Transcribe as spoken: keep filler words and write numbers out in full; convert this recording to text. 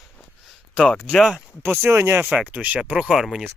Так, для посилення ефекту ще про Хармоні.